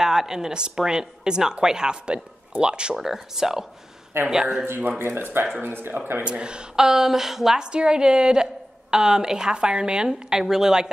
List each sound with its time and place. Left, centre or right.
0.0 s a woman's voice: centre
3.0 s a woman's voice: centre
4.9 s speech: right
6.2 s a woman's voice: right
6.9 s a woman's voice: centre
7.6 s a woman's voice: right